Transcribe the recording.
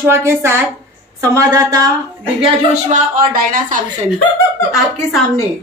के साथ संवाददाता दिव्या जोशुआ और डायना सैमसन आपके सामने।